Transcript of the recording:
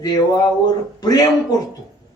देवावर प्रेम करतो.